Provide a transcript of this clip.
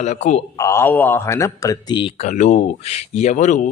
ఆవాహన ప్రతీకలు. ఎవరు?